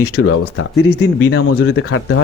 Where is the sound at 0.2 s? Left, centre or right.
Left.